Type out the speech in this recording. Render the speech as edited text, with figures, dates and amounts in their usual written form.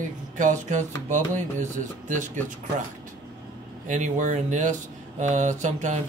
Cause constant bubbling is if this gets cracked anywhere in this. Sometimes.